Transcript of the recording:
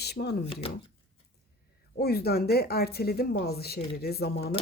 Pişmanım diyor. O yüzden de erteledim bazı şeyleri, zamana.